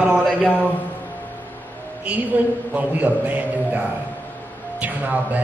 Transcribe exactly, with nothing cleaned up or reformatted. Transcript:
All that, y'all? Even when we abandon God, turn our back.